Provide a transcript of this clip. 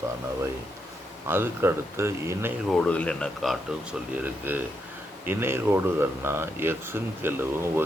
ஆனவை. அதுக்கடுத்து இணைகோடுகள் என காட்டுன்னு சொல்லியிருக்கு. இணைகோடுகள்னால் எக்ஸின் கெழுவும்.